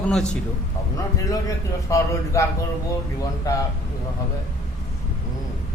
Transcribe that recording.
ছিল? স্বপ্ন ছিল যে স্বরোজগার করবো, জীবনটা হবে। হুম।